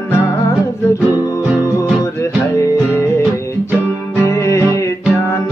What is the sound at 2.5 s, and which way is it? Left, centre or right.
Music, left.